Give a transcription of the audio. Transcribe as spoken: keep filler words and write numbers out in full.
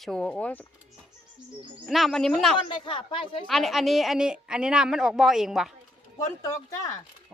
โชว์โอ้ย น้ำอันนี้มันน้ำ ต้นเลยค่ะป้ายสวยๆ อันนี้อันนี้อันนี้อันนี้น้ำมันออกบ่อเองบ่ ฝนตกจ้า